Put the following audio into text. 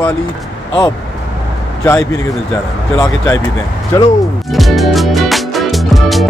वाली। अब चाय पीने के दिल चाह रहा है, चलो आके चाय पीते हैं, चलो।